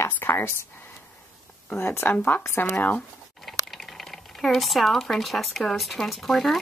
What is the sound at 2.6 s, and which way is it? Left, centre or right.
Speech, left.